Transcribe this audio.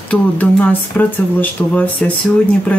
Хто до нас працевлаштувався сьогодні.